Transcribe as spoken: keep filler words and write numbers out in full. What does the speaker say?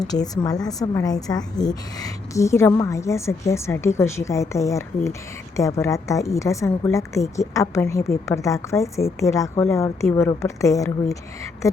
म्हणजेच मला असं म्हणायचं आहे की रमा या सगळ्यासाठी कशी काय तयार होईल. त्यावर आता इरा सांगू लागते की आपण हे पेपर दाखवायचे, ते दाखवल्यावर ती बरोबर तयार होईल. तर.